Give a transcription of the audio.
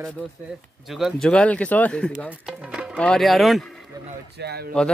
मेरा दोस्त है जुगल, जुगल किशोर और ये अरुण।